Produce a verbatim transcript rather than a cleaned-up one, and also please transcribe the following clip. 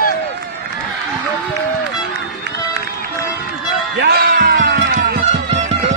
Ja!